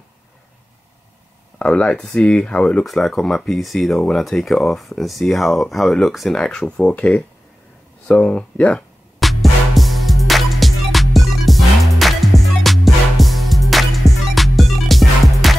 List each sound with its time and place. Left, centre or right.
1.6 s speech: centre
2.8 s speech: centre
9.2 s music: centre